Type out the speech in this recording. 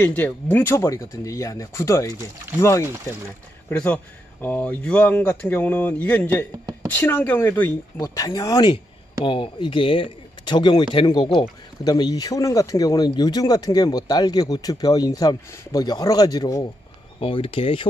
이제 뭉쳐버리거든요. 이 안에 굳어요. 이게 유황이기 때문에. 그래서 유황 같은 경우는 이게 이제 친환경에도 뭐 당연히 이게 적용이 되는 거고, 그 다음에 이 효능 같은 경우는 요즘 같은 게 뭐 딸기, 고추, 벼, 인삼 뭐 여러 가지로 이렇게.